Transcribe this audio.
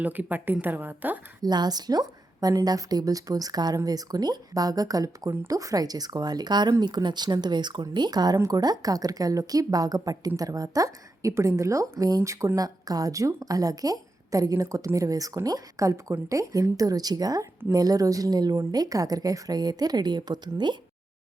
లోకి పట్టిన తర్వాత లాస్ట్లో 1.5 టేబుల్ స్పూన్స్ కారం వేసుకుని బాగా కలుపుకుంటూ ఫ్రై చేసుకోవాలి. కారం మీకు నచ్చినంత వేసుకోండి. కారం కూడా కాకరకాయల్లోకి బాగా పట్టిన తర్వాత ఇప్పుడు ఇందులో వేయించుకున్న కాజు అలాగే తరిగిన కొత్తిమీర వేసుకుని కలుపుకుంటే ఎంతో రుచిగా నెల రోజులు నిల్వ ఉండే కాకరకాయ ఫ్రై అయితే రెడీ అయిపోతుంది.